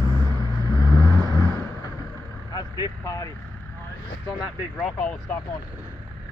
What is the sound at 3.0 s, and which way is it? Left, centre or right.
Speech, left.